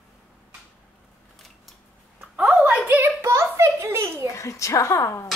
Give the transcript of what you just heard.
Oh, I did it perfectly! Good job.